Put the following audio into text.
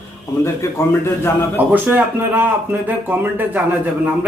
আমাদেরকে কমেন্টে জানাবেন। অবশ্যই আপনারা আপনাদের কমেন্টে জানা যাবেন। আমরা।